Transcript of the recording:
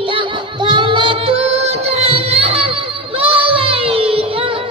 დანა თუ დანა.